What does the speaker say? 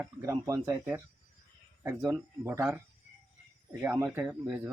গ্রাম পঞ্চায়েতের একজন ভোটার। একে আমাকে।